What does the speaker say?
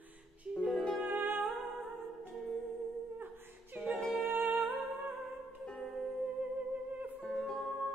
Gently, gently.